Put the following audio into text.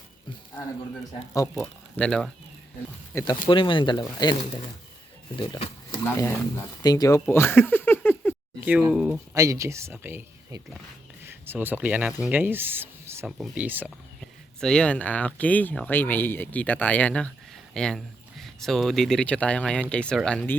Ah, nag-order siya. Opo, dalawa. Ito, kunin mo ng dalawa. Ayan yung dalawa. Sa dulo. Ayan. Vlog yan, vlog. Thank you po. Thank you. Ay, yes. Okay. Wait lang. So, suklian natin, guys. 10 piso. So, yun. Ah, okay. Okay, may kita tayo, no? Ayan. So, didiretso tayo ngayon kay Sir Andy.